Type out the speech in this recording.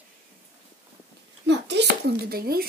На, 3 секунды даю и.